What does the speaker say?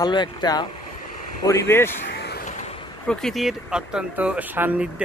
ভালো একটা পরিবেশ, প্রকৃতির অত্যন্ত সান্নিধ্যে।